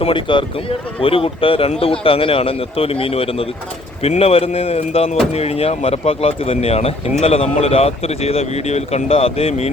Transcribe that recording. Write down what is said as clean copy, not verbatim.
മടിക്കാർക്കും ഒരു കുട്ട രണ്ട് കുട്ട അങ്ങനെയാണ് നെത്തോലി മീൻ വരുന്നത്. പിന്നെ വരുന്നത് എന്താന്ന് പറഞ്ഞു കഴിഞ്ഞാൽ മരപ്പാക്ലാത്തി തന്നെയാണ്. ഇന്നലെ നമ്മൾ രാത്രി ചെയ്ത വീഡിയോയിൽ കണ്ട അതേ മീൻ.